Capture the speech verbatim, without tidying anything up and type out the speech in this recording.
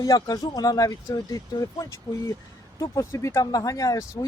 Я кажу, вона навіть сидить в телефончику і тупо собі там наганяє свої.